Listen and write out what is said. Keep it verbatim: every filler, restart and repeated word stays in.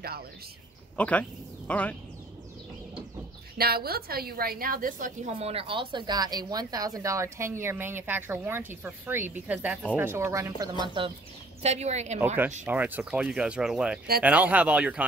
dollars. Okay. All right. Now, I will tell you right now, this lucky homeowner also got a one thousand dollar ten-year manufacturer warranty for free because that's a Oh. special we're running for the month of February and Okay. March. All right. So call you guys right away. And I'll That's it. have all your contact.